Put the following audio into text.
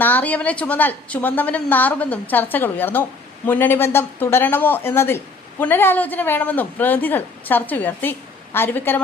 നാറിയവനെ ചുമന്നാൽ ചുമന്നവനും നാറുമെന്നും ചർച്ചകൾ ഉയർന്നു. മുന്നണി ബന്ധം തുടരണമോ എന്നതിൽ പുനരാലോചന വേണമെന്നും പ്രതിനിധികൾ ചർച്ച ഉയർത്തി. അരുവിക്കര.